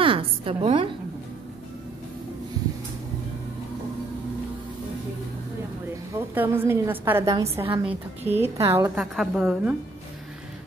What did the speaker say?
Tá bom? Voltamos, meninas, para dar um encerramento aqui, tá? A aula tá acabando.